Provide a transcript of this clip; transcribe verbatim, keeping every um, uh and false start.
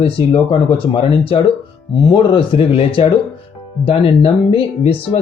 ఈ లోకానికి వచ్చి మరణించాడు, మూడు రోజు తిరిగి లేచాడు. దాన్ని నమ్మి విశ్వ.